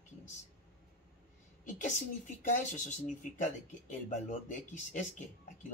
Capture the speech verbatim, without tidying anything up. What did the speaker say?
quince. ¿Y qué significa eso? Eso significa de que el valor de x es que, aquí lo